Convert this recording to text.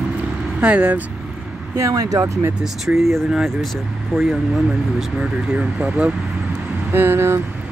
Hi, loves. Yeah, I want to document this tree. The other night there was a poor young woman who was murdered here in Pueblo. And